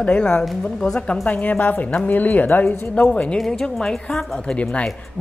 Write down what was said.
Đấy là vẫn có jack cắm tai nghe 3,5 mm ở đây, chứ đâu phải như những chiếc máy khác ở thời điểm này.